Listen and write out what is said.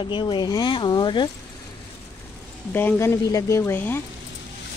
लगे हुए हैं और बैंगन भी लगे हुए हैं।